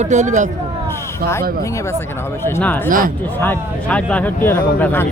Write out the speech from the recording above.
60 ভেঙে বেচা কেনা হবে শেষ? না, 60 62 এরকম বেচা।